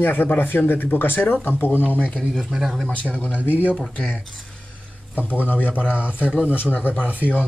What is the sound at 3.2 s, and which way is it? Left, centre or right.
Speech, left.